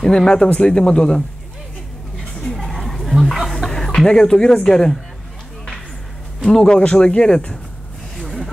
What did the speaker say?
Jinai metams leidimą duoda. Negeriat, o vyras geria? Nu, gal kažkada gėrėt?